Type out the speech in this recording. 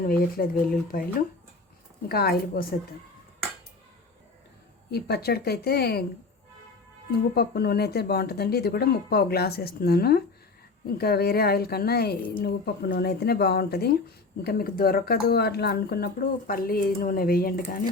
వేయట్లేదు వెల్లుల్లిపాయలు. ఇంకా ఆయిల్ పోసేద్దాం. ఈ పచ్చడికైతే నువ్వుపప్పు నూనె అయితే బాగుంటుందండి. ఇది కూడా ముప్పావు గ్లాస్ వేస్తున్నాను. ఇంకా వేరే ఆయిల్ కన్నా నువ్వుపప్పు నూనె అయితేనే బాగుంటుంది. ఇంకా మీకు దొరకదు అట్లా అనుకున్నప్పుడు పల్లి నూనె వేయండి, కానీ.